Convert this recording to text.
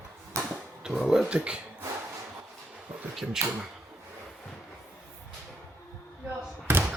Туалетик. Таким чином.